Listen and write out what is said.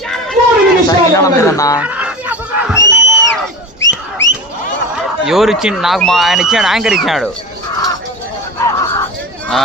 3 నిమిషాలు. వినడం లేదన్నా. ఎవరు ఇచ్చిండు నాకు? మా ఆయన ఇచ్చాడు, యాంకర్ ఇచ్చాడు.